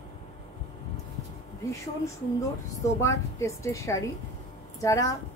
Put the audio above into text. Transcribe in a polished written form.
ভীষণ সুন্দর সোবার টেস্টের শাড়ি। যারা